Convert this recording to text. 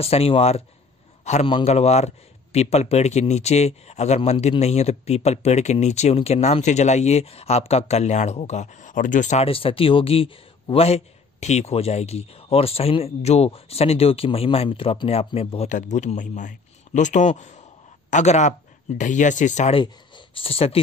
शनिवार, हर मंगलवार पीपल पेड़ के नीचे, अगर मंदिर नहीं है तो पीपल पेड़ के नीचे उनके नाम से जलाइए, आपका कल्याण होगा और जो साढ़े सती होगी वह ठीक हो जाएगी। और सही जो शनिदेव की महिमा है मित्रों, अपने आप में बहुत अद्भुत महिमा है। दोस्तों, अगर आप ढैया से साढ़े सती।